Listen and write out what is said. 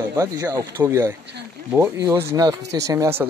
Баъд иҷа оптовый. Бо и ҳозир нарх гуфтесем.